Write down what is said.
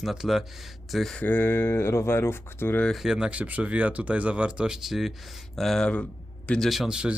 Na tle tych rowerów, których jednak się przewija tutaj zawartości 50,